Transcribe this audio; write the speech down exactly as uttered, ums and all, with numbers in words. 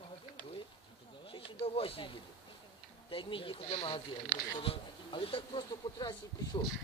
Чуєш? Ще сюди в осінь їду. Та як міг їхав до магазину, але так просто по трасі пішов.